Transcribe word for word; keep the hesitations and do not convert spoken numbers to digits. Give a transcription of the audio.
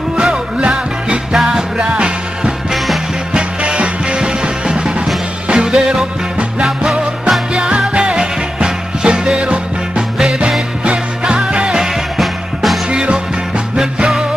La chitarra. Chiuderò la porta a chiave, scenderò le vecchie scale, uscirò nel sole.